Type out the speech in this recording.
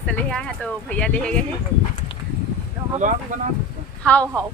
ले आए हैं तो भैया ले गए हैं। हाँ हाँ।